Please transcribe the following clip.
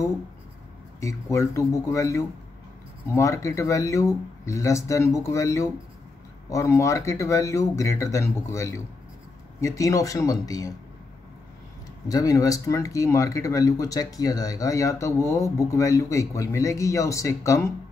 Equal to book value, market value less than book value और market value greater than book value. ये तीन option बनती हैं। जब इन्वेस्टमेंट की मार्केट वैल्यू को चेक किया जाएगा, या तो वो बुक वैल्यू के इक्वल मिलेगी या उससे कम।